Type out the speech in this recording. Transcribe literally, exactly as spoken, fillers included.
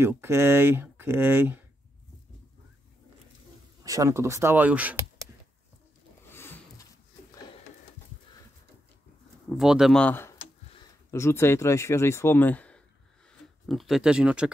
Okej, okej. Sianko dostała już. Wodę ma. Rzucę jej trochę świeżej słomy. No tutaj też ino czeka.